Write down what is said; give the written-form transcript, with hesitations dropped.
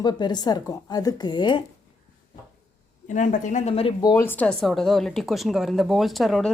ரொம்ப பெருசாக இருக்கும். அதுக்கு என்னென்னு பார்த்தீங்கன்னா இந்த மாதிரி போல்ஸ்டர்ஸோடதோ இல்லாட்டி குஷன் கவர், இந்த போல்ஸ்டரோட.